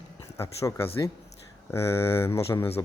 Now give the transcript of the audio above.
A przy okazji możemy zobaczyć.